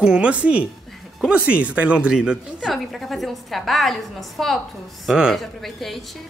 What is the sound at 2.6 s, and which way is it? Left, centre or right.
Speech, centre.